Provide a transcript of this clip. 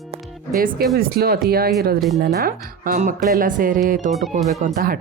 ಬೇಸಿಗೆ ಬಿಸಿಲು ಅತಿಯಾಗಿರೋದ್ರಿಂದನ ಮಕ್ಕಳೆಲ್ಲ ಸೇರಿ ತೋಟಕ್ಕೆ ಹೋಗ್ಬೇಕು ಅಂತ ಹಠ.